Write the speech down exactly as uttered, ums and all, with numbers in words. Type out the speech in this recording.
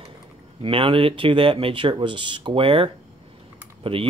Mounted it to that, made sure it was a square. Put a